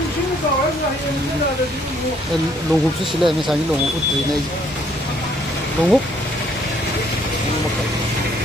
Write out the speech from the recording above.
Longhupsu sile, mesanggi longhup utrine. Longhup.